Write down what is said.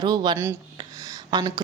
1 1.